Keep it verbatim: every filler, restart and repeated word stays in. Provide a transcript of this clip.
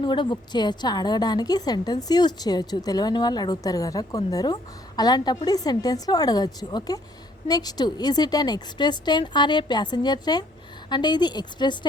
కూడా బుక్ చేయొచ్చా అడగడానికి సెంటెన్స్ యూజ్ చేయొచ్చు. తెలియని వాళ్ళు అడుగుతారు కదా కొందరు, అలాంటప్పుడు ఈ సెంటెన్స్లో అడగచ్చు. Okay, next, is it an express train or a passenger train? అంటే ఇది ఎక్స్ప్రెస్.